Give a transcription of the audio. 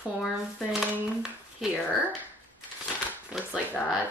Form thing here. Looks like that.